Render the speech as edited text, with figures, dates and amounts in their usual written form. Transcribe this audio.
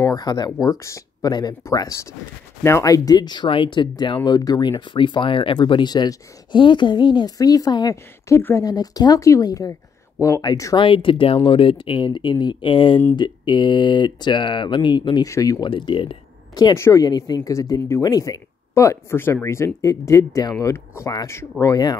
How that works, but I'm impressed. Now, I did try to download Garena Free Fire. Everybody says, hey, Garena Free Fire could run on a calculator. Well, I tried to download it, and in the end, it, let me show you what it did. Can't show you anything because it didn't do anything. But for some reason, it did download Clash Royale.